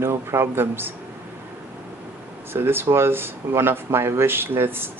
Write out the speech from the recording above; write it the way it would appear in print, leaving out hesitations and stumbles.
No problems. So this was one of my wish lists.